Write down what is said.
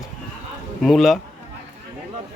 মূলা?